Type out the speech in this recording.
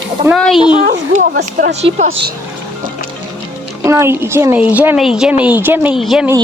No i Zaraz głowę straci, patrz. No i idziemy, idziemy, idziemy, idziemy, idziemy.